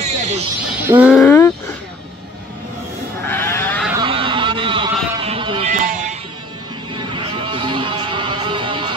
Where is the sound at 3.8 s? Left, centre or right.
Centre.